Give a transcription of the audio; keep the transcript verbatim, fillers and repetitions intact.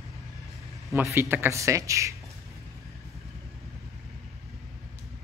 Uma fita cassete.